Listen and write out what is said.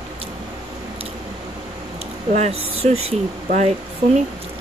Last sushi bite for me.